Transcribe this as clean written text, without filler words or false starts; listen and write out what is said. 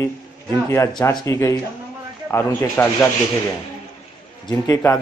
जिनकी आज जांच की गई और उनके कागजात देखे गए हैं, जिनके।